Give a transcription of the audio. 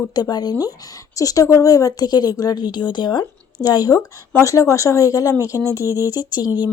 উঠতে পারিনি। চেষ্টা করবো এবার থেকে রেগুলার ভিডিও দেওয়ার। যাই হোক, মশলা কষা হয়ে গেলে আমি এখানে দিয়ে দিয়েছি চিংড়ি।